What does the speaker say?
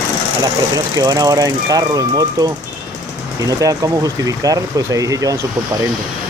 A las personas que van ahora en carro, en moto y no tengan cómo justificar, pues ahí se llevan su comparendo.